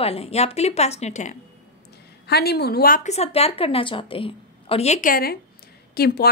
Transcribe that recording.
वाले हैं, ये आपके लिए पैशनेट हैं। हनीमून, वो आपके साथ प्यार करना चाहते हैं और ये कह रहे हैं कि।